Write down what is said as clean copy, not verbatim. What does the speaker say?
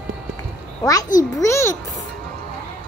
What it breathes?